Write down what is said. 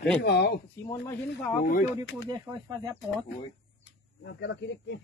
Genival. Simone, mas Genival, porque o Eurico deixou eles fazer a ponte. Foi. Não, porque ela queria que quem